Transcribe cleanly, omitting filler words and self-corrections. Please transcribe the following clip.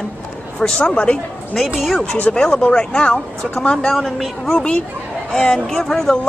For somebody, maybe you. She's available right now, so come on down and meet Ruby and give her the